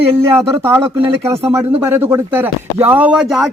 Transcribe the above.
ಎಲ್ಲಿಯಾದರೂ ತಾಲೂಕಿನಲ್ಲಿ ಕೆಲಸ ಮಾಡಿ ಬರೆದು ಕೊಡುತ್ತಾರೆ. ಯಾವ.